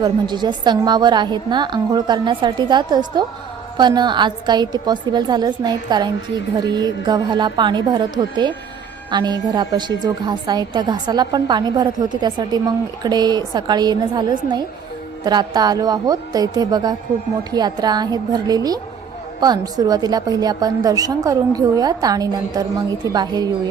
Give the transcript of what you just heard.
म्हणजे ज्या संगमावर आहेत ना, आंघोळ करण्यासाठी जात असतो. पण आज काही ते पॉसिबल झालंच नाहीत, कारण की घरी गव्हाला पाणी भरत होते आणि घरापाशी जो घास आहे त्या घासाला पण पाणी भरत होते, त्यासाठी मग इकडे सकाळी येणं झालंच नाही. तर आता आलो आहोत. तर इथे बघा, खूप मोठी यात्रा आहे भरलेली. पण सुरुवातीला पहिले आपण दर्शन करून घेऊयात आणि नंतर मग इथे बाहेर येऊया.